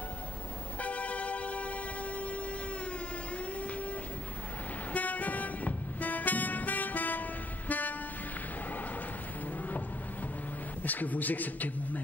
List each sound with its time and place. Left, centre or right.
0.7 s vehicle: left
4.9 s vehicle: left
10.8 s speech: left